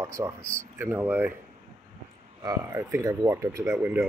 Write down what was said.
Box office in LA. I think I've walked up to that window.